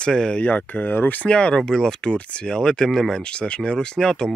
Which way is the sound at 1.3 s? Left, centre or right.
Left.